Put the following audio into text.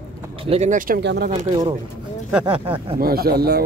लेकिन next time camera man कोई और होगा। माशाअल्लाह।